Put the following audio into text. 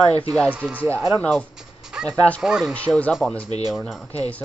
Sorry if you guys didn't see that. I don't know if my fast forwarding shows up on this video or not. Okay, so.